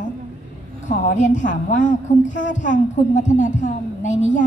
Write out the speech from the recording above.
ขอเรียนถามว่าคุณค่าทางคุณวัฒนธรรมในนิยาม